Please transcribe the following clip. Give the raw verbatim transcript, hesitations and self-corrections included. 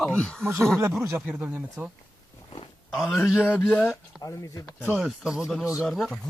Może w ogóle brudzia pierdolniemy, co? Ale jebie! Ale mi Co jest, ta woda nie ogarnia?